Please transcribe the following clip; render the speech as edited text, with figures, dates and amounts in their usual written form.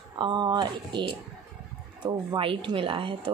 और ये तो वाइट मिला है। तो।